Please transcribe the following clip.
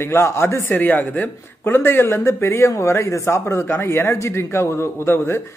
இல்லைங்களா, அது சரியாகுது. குழந்தைகள்ல இருந்து பெரியவங்க வரை இதை சாப்பிட்றதுக்கான எனர்ஜி ட்ரிங்கா உதவுது.